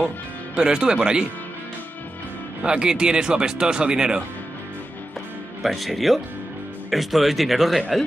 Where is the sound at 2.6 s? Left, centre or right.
Centre.